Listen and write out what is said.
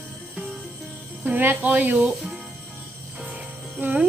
คุณแม่ก็อายุ